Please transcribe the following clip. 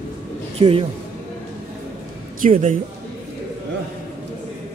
के हो यो? के हो दाइ यो?